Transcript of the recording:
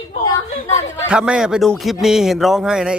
ถ้าแม่ไปดูคลิปนี้เห็นร้องไห้นะ